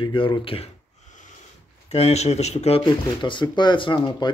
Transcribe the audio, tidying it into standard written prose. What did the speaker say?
Перегородки. Конечно, эта штукатурка вот осыпается, она.